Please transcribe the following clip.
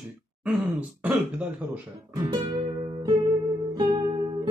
Педаль хорошая.